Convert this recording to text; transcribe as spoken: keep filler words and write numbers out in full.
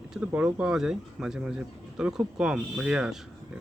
এটা তো বড় পাওয়া যায় মাঝে মাঝে, তবে খুব কম, রেয়ার।